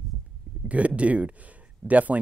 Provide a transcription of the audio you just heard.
Good dude. Definitely.